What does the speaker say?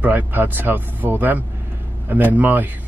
Brake pads health for them, and then my